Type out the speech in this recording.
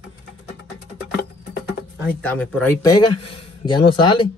Ahí está, por ahí pega. Ya no sale.